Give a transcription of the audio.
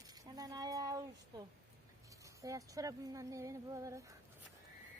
Hemen ayağı uyuştu. Beyaz çorabımdan ne beni buralara.